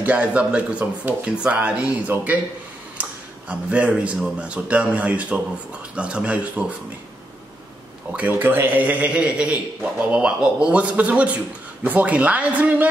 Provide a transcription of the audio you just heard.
Guys up like with some fucking sardines, okay? I'm very reasonable, man. So tell me how you store for, now tell me how you store for me. Okay, hey. What's it with you? You fucking lying to me, man?